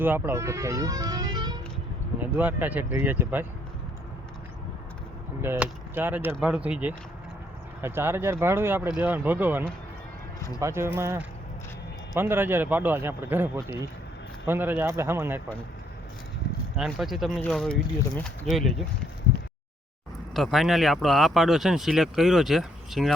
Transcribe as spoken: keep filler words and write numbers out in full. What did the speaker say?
આપણા ઉપર થયું અને દ્વારકા છે રહીએ છે ભાઈ, એટલે ચાર હજાર ભાડું થઈ જાય. આ ચાર હજાર ભાડું આપણે દેવાનું ભોગવવાનું અને પાછું એમાં પંદર હજારે પાડો આજે આપણે ઘરે પહોંચી, પંદર હજાર આપણે સામાન નાખવાનું. અને પછી તમને જો હવે વિડીયો તમે જોઈ લેજો. તો ફાઇનલી આપણો આ પાડો છે ને સિલેક્ટ કર્યો છે. શિંગડા.